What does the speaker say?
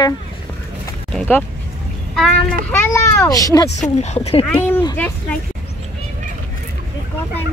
Okay, go. Hello. Shh, not so loud. I'm just like because I'm.